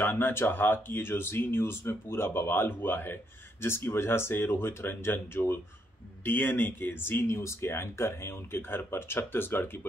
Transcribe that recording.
जानना चाहा कि ये जो जी न्यूज़ में पूरा बवाल हुआ है, जिसकी वजह से रोहित रंजन जो डीएनए के जी न्यूज़ के एंकर हैं, उनके घर पर छत्तीसगढ़ की।